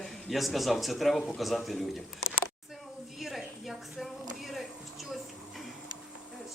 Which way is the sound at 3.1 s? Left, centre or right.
Centre.